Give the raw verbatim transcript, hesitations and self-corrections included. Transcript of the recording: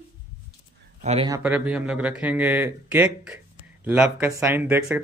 और यहाँ पर अभी हम लोग रखेंगे केक, लव का साइन देख सकते।